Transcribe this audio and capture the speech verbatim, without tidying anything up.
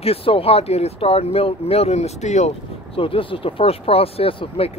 It gets so hot that it started melt, melting the steel. So this is the first process of making.